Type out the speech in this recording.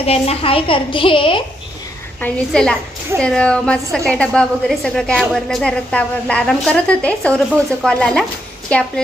सगळ्यांना हाय करते. आणि चला तर माझं सकाळी डबा वगैरे सगळं काय आवरलं, घरात आवरलं, आराम करत होते. सौरभ भाऊचा कॉल आला की आपल्याला.